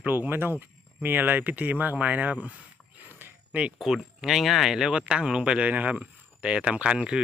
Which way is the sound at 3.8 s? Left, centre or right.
Centre.